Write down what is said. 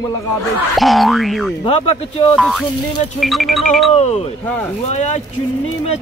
में लगावे, छुन्नी में। भबक चोद, छुन्नी में, छुन्नी में न होय। हाँ। हुआ यार चुन्नी में।